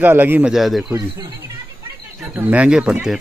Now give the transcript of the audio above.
का अलग ही मजा है। देखो जी, महंगे पड़ते हैं।